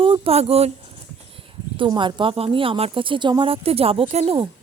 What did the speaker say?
পাগল, তোমার পাপ আমি আমার কাছে জমা রাখতে যাব কেন?